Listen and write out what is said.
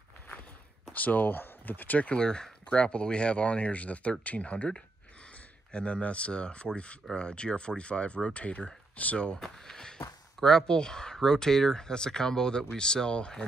So the particular grapple that we have on here is the 1300, and then that's a GR45 rotator. So grapple, rotator, that's a combo that we sell.